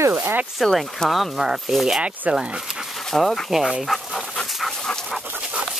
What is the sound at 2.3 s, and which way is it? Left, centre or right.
Speech, right.